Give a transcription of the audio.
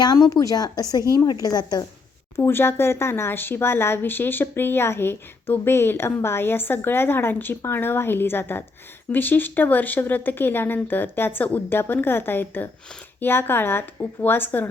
यामपूजा असंही म्हटलं जातं. पूजा करताना शिवाला विशेष प्रिय आहे तो बेल, आंबा या सगळ्या झाडांची पानं वाहिली जातात. विशिष्ट वर्षव्रत केल्यानंतर त्याचं उद्यापन करता येतं. या काळात उपवास करणं.